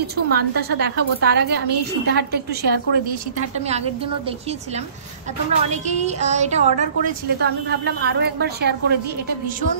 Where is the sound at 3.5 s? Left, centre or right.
Right.